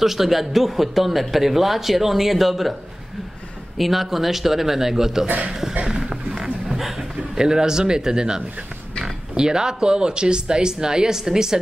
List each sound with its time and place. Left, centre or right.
0.0 s a man's voice: centre
3.7 s speech: centre
5.5 s a sound: centre
9.4 s speech: centre